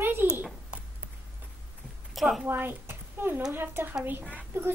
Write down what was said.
Ready. Okay. But like, oh no, I have to hurry because.